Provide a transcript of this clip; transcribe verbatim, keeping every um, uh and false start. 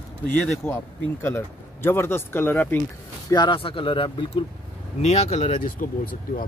तो ये देखो आप, पिंक कलर, जबरदस्त कलर है पिंक, प्यारा सा कलर है, बिल्कुल नया कलर है जिसको बोल सकते हो आप।